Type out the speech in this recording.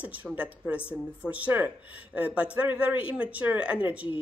From that person for sure, but very, very immature energy.